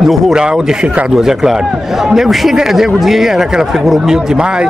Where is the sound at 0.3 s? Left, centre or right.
Centre.